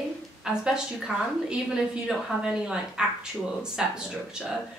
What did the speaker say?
As best you can, even if you don't have any like actual set structure.